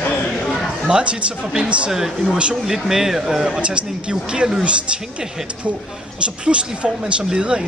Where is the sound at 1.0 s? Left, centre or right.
Right.